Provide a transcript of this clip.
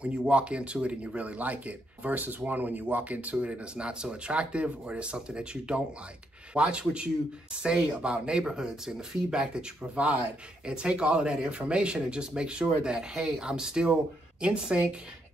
When you walk into it and you really like it versus one when you walk into it and it's not so attractive or it's something that you don't like. Watch what you say about neighborhoods and the feedback that you provide, and take all of that information and just make sure that, hey, I'm still in sync.